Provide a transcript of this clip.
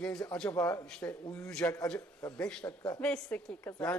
Acaba işte uyuyacak, acaba 5 dakika. 5 dakika zaten. Yani.